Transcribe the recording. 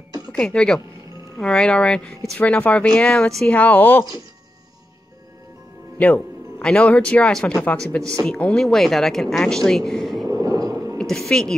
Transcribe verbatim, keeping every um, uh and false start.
Okay, there we go. Alright, alright. It's right now five A M. Let's see how... Oh. No. I know it hurts your eyes, Funtime Foxy, but it's the only way that I can actually defeat you.